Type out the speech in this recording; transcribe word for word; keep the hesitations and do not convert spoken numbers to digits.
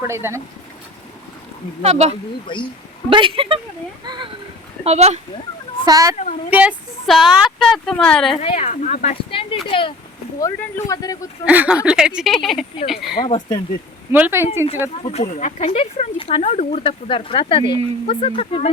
ಕೂಡ ಇದ್ದಾನೆ. ಅಬ್ಬಾ ಬೈ, ಅಬ್ಬಾ, ಸತ್ಯ ಸಾಕಾತು ಮಾರೆ. ಆ bus stand board ಅಂಡ್ಲು ಹೋದರೆ ಗೊತ್ತು. Bus stand. ಮುಲ್ಪ ಇಂಚು ಇಂಚು ಗೊತ್ತು. ಪುತ್ತೂರು. ಆ ಕಂಡಕ್ಟರ್ ಒಂಜಿ ಪನೋಡು ಊರ್ದ ಪುದರ್ ಪ್ರತದೆ. ಹೊಸ.